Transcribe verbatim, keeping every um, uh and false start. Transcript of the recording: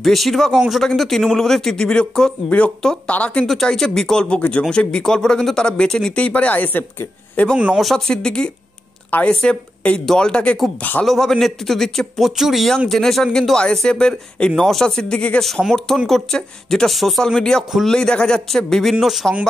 বেশিরভাগ অংশটা কিন্তু তৃণমূলের প্রতি তিতিবিরক্ত বিরক্ত, তারা কিন্তু চাইছে বিকল্প কিছু, এবং সেই বিকল্পটা কিন্তু তারা বেছে নিতেই পারে আইএসএফকে। এবং নওশাদ সিদ্দিকী আইএসএফ এই দলটাকে খুব ভালোভাবে নেতৃত্ব দিচ্ছে। প্রচুর ইয়াং জেনারেশন কিন্তু আইএসএফের এই নওশাদ সিদ্দিকীকে সমর্থন করছে, যেটা সোশ্যাল মিডিয়া খুললেই দেখা যাচ্ছে, বিভিন্ন সংবাদ।